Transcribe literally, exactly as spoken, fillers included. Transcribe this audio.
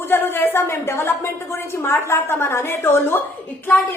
పూజలు చేస్తాం, మేము డెవలప్మెంట్ గురించి మాట్లాడతామని అనేటోళ్ళు ఇట్లాంటి.